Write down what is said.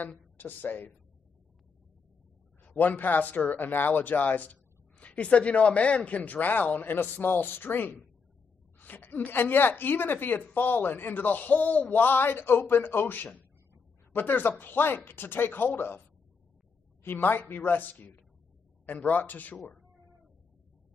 To save. One pastor analogized. He said, you know, a man can drown in a small stream. And yet, even if he had fallen into the whole wide open ocean, but there's a plank to take hold of, he might be rescued and brought to shore.